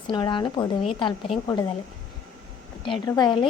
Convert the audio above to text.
ിനോടാണ് പൊതുവേ താല്പര്യം കൂടുതൽ. കുറ്റ്യാട്ടൂർ പോയാൽ.